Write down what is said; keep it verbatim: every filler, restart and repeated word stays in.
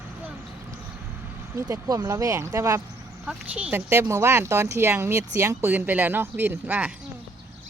มีแต่ความระแวง แต่ว่า ผักชี ตั้งแต่เมื่อวานตอนเที่ยงมีเสียงปืนไปแล้วเนาะวินว่า อืม.